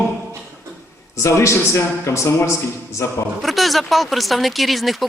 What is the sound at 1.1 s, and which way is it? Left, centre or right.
Speech, left.